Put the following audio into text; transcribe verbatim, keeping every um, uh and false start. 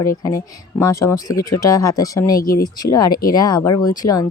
এখানে মা সমস্ত কিছুটা হাতের সামনে এগিয়ে দিচ্ছিল, আর এরা আবার বলছিল।